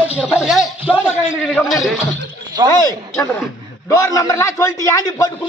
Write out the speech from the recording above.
Door நம்பர்லாம் சொல்லிட்டு ஏன்டி போட்டு?